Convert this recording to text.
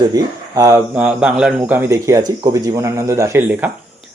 যদি বাংলার মুখ আমি দেখিয়াছি, কবি জীবনানন্দ দাশের লেখা।